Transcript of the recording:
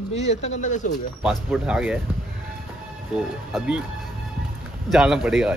इतना गंदा कैसे हो गया? पासपोर्ट आ गया है तो अभी जाना पड़ेगा।